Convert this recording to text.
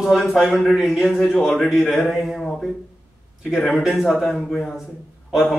2500 Indians है जो already रह रहे हैं वहां पे, ठीक है, रेमिटेंस आता है हमको यहाँ से, और हम।